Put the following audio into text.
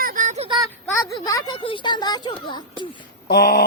Balta kılıçtan daha çok var. Aa.